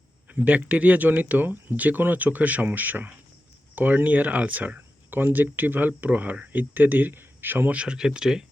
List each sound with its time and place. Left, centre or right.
0.3 s speech: right
7.7 s speech: right